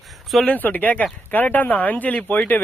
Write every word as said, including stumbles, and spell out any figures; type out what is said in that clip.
சொல்லுன்னு சொல்லிட்டு கேட்க, கரெக்டா அந்த அஞ்சலி போயிட்டு.